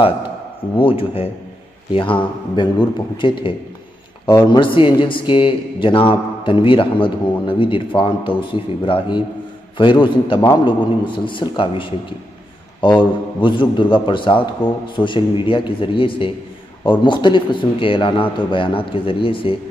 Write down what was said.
वो जो है यहाँ बेंगलुरु पहुँचे थे। और मर्सी एंजल्स के जनाब तनवीर अहमद हों, नवीद इरफान, तौसीफ़ इब्राहिम, फ़िरोज़, इन तमाम लोगों ने मुसलसल काविशें की और बुज़ुर्ग दुर्गा प्रसाद को सोशल मीडिया के ज़रिए से और मुख्तलिफ़ किस्म के ऐलानात और बयानात के ज़रिए से।